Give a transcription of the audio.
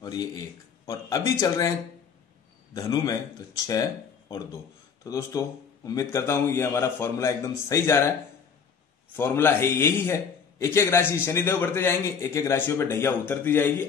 और ये 1, और अभी चल रहे हैं धनु में तो 6 और 2। तो दोस्तों उम्मीद करता हूं ये हमारा फॉर्मूला एकदम सही जा रहा है। फॉर्मूला है यही है, एक एक राशि शनिदेव बढ़ते जाएंगे, एक एक राशियों पे ढैया उतरती जाएगी।